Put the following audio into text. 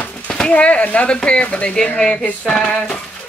He had another pair, but they didn't have his size.